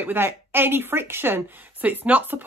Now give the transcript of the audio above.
Without any friction. So it's not supposed